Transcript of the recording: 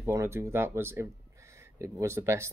Want to do that was it was the best.